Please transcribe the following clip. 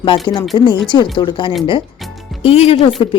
ബാക്കി നമുക്ക് നെയ്യ് ചേർത്ത് കൊടുക്കാനുണ്ട്. ഈ ഒരു റെസിപ്പി.